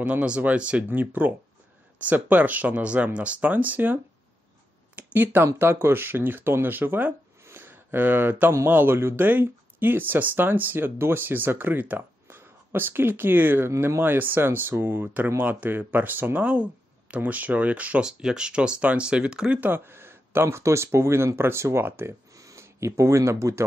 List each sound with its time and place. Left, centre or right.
0.0 s speech: centre
7.4 s a sound: right
8.5 s speech: right
18.0 s speech: centre
19.6 s speech: right
22.3 s a sound: right